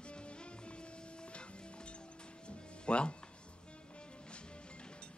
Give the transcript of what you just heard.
Well?